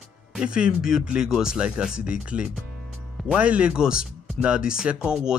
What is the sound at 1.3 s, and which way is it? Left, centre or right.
Speech, centre.